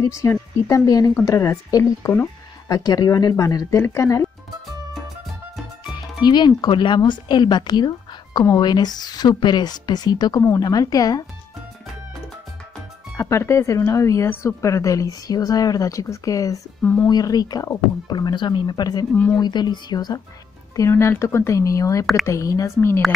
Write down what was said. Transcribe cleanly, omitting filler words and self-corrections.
Descripción y también encontrarás el icono aquí arriba en el banner del canal. Y bien, colamos el batido. Como ven, es súper espesito como una malteada. Aparte de ser una bebida súper deliciosa, de verdad chicos, que es muy rica, o por lo menos a mí me parece muy deliciosa. Tiene un alto contenido de proteínas, minerales.